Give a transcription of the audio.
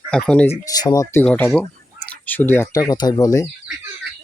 এখনই সমাপ্তি ঘটাবো। শুধু একটা কথাই বলে।